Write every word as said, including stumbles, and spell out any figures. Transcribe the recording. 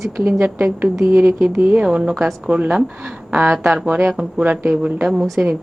ক্লিনজারটা একটু দিয়ে রেখে দিয়ে অন্য কাজ করলাম। আর তারপরে এখন পুরা টেবিলটা মুছে নিচ্ছি।